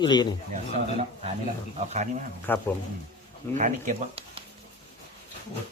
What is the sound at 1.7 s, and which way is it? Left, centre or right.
Speech, right.